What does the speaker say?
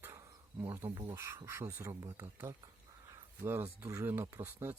Можна було щось зробити. А так, зараз дружина проснеться.